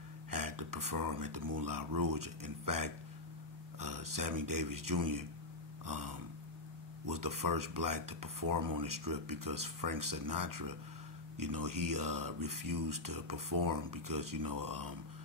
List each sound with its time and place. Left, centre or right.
0.3 s speech: right